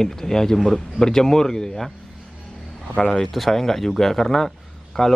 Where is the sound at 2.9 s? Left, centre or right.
Left.